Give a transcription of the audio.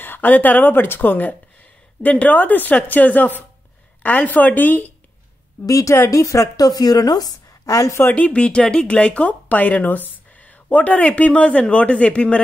அதை தரவாக படிச்சுக்கோங்க. Then draw the structures of alpha D beta D fructofuranose, alpha D beta D glycopyranose. What are epimers and what is epimerization?